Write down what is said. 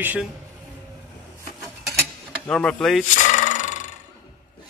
Normal plate.